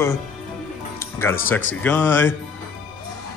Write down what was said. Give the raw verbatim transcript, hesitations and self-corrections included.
Got a sexy guy.